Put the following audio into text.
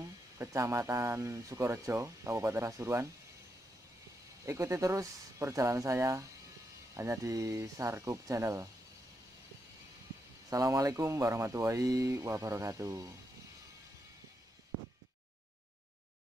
Kecamatan Sukorejo, Kabupaten Pasuruan. Ikuti terus perjalanan saya hanya di Sarkup Channel. Assalamualaikum warahmatullahi wabarakatuh.